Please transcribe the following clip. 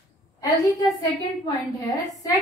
Algae का second point है।